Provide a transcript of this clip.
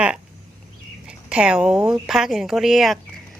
แถวภาคอื่นก็เรียก